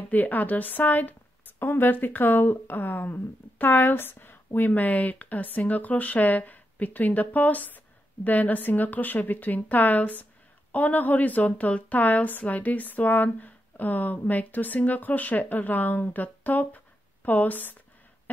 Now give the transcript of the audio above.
The other side, on vertical tiles, we make a single crochet between the posts, then a single crochet between tiles. On a horizontal tiles like this one, make two single crochet around the top post.